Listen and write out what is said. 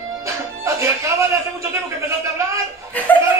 Se acaba de hace mucho tiempo que empezaste a hablar.